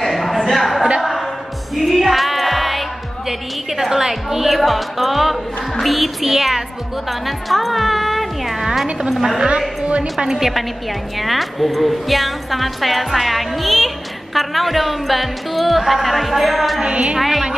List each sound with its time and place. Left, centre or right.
0.0 s a sound: centre
1.8 s music: centre
3.3 s a woman's voice: centre
10.1 s a woman's voice: centre
11.1 s a woman's voice: centre
16.8 s speech: right
17.2 s a woman's voice: centre